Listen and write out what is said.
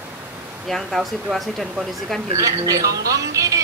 Yang tahu situasi dan kondisi kan dirimu. Di Hongkong ki.